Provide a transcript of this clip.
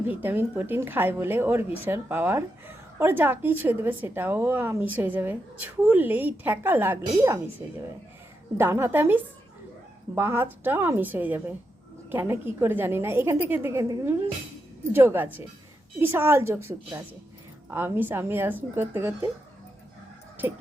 Vitamin protein খায় বলে ওর বিশাল পাওয়ার। ওর যাকেই ছুঁয়ে দেবে সেটাও আমিষ হয়ে যাবে, ছুললেই ঠেকা লাগলেই আমিষ হয়ে যাবে। ডান হাতে আমিষ, বাঁ হাতটাও আমিষ হয়ে যাবে। কেন কী করে জানি না। এখান থেকে এখান থেকে যোগ আছে, বিশাল যোগসূত্র আছে। আমিষ আমিষ আমিষ করতে করতে ঠিক।